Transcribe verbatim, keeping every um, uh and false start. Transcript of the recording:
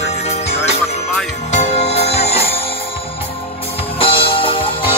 Hai fatto mai?